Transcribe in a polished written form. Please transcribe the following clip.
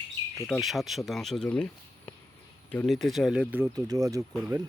Total 7 শতাংশ জমি। কেউ নিতে চাইলে দ্রুত যোগাযোগ করবেন।